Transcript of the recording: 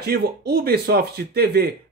Ubisoft TV.